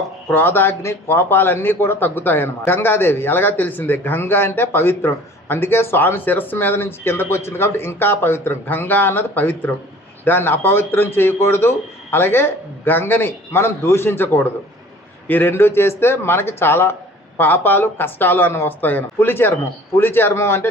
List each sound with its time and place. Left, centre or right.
0.3 s a man's voice: left